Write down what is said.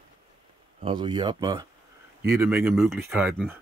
Also hier hat man jede Menge Möglichkeiten.